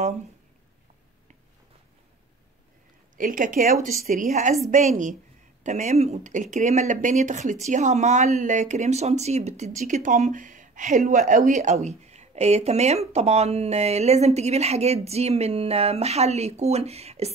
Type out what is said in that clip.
الكاكاو تشتريها اسباني، تمام. الكريمة اللباني تخلطيها مع الكريم شانتيه بتديكي طعم حلوة قوي قوي. تمام. طبعا لازم تجيبي الحاجات دي من محل يكون.